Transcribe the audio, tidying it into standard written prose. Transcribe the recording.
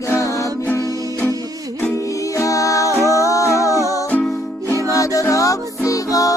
გამიაო იმად რომ.